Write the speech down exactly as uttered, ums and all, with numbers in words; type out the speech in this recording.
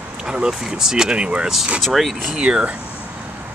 I don't know if you can see it anywhere. It's, it's right here.